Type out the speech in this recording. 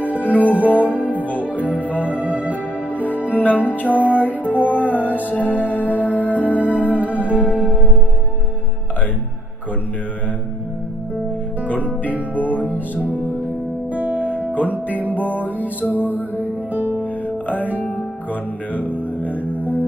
Nụ hôn vội vàng nắng chói qua rèm. Anh còn nợ em con tim bối rối, con tim bối rối, anh còn nợ em.